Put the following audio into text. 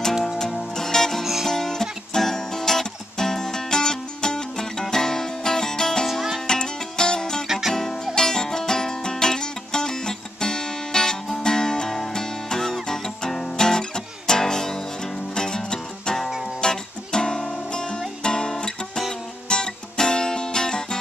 (no speech)